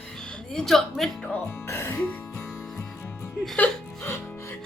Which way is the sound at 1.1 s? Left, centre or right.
Centre.